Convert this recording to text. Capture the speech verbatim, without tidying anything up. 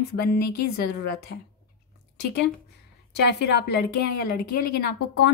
बनने की ज़रूरत है, ठीक है। चाहे फिर आप लड़के हैं या लड़की हैं, लेकिन आपको कौन।